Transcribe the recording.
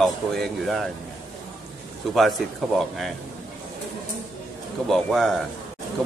อกตัวเองอยู่ได้ สุภาษิตเขาบอกไง เขาบอกว่า